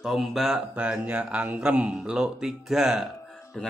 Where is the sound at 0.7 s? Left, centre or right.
Centre.